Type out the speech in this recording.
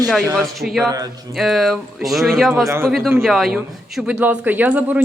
Вас, що я вас розмовляли по телефону. повідомляю, що, будь ласка, я забороняю.